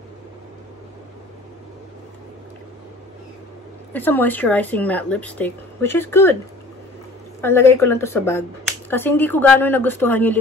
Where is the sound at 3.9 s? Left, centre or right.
Centre.